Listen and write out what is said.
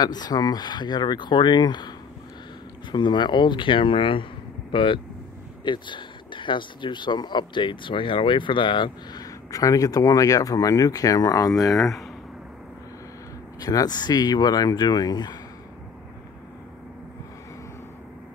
I got a recording from my old camera, but it has to do some updates, so I gotta wait for that. I'm trying to get the one I got from my new camera on there. Cannot see what I'm doing.